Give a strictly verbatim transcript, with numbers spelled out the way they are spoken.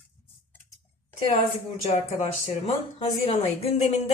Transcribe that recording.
Terazi burcu arkadaşlarımın Haziran ayı gündeminde.